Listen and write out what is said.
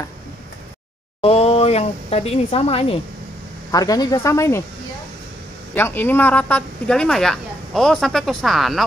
Oh, yang tadi ini sama ini. Harganya juga sama ini. Iya. Yang ini mah rata 35 ya? Iya. Oh, sampai ke sana.